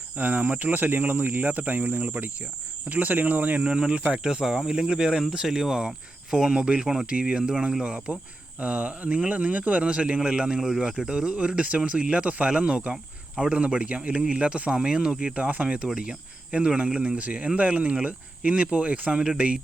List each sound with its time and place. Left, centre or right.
0.2 s speech: right
3.6 s speech: centre
6.8 s speech: centre
7.1 s speech: centre
7.9 s speech: right
15.8 s speech: centre